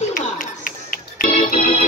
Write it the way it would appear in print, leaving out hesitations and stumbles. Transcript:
Timas.